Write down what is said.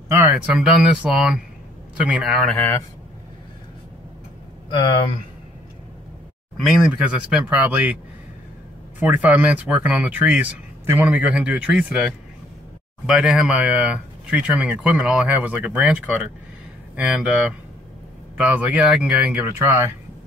All right, so I'm done this lawn. It took me an hour and a half. Mainly because I spent probably 45 minutes working on the trees. They wanted me to go ahead and do the trees today, but I didn't have my tree trimming equipment. All I had was like a branch cutter. And but I was like, yeah, I can go ahead and give it a try.